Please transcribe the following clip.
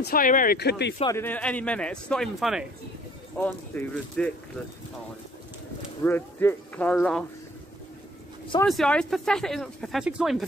Entire area could be flooded in any minute. It's not even funny. Honestly, ridiculous time. Ridiculous. So honestly, it's pathetic. It's pathetic. It's not even